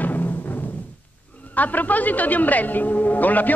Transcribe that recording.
A proposito di ombrelli. Con la